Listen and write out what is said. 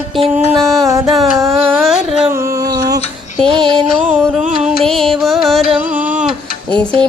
ஆதாரம் தேனூரும் தேவாரம் இசை.